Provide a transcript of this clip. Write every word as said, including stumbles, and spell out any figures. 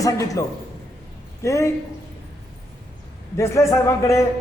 सांगितलं की देसले साहेबांकडे.